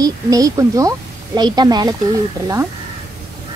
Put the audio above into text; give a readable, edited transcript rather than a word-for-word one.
நெய் கொஞ்சம் லைட்டாக மேலே தூவி விட்டுறலாம்.